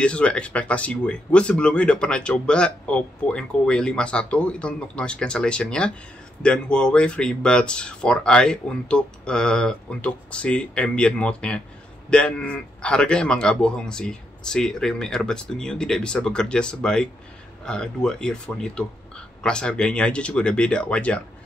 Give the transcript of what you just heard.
Sesuai ekspektasi gue. Gue sebelumnya udah pernah coba Oppo Enco W51 itu untuk noise cancellationnya, dan Huawei FreeBuds 4i untuk si ambient mode-nya. Dan harga emang nggak bohong sih, si Realme Earbuds 2 Neo tidak bisa bekerja sebaik dua earphone itu. Kelas harganya aja juga udah beda, wajar.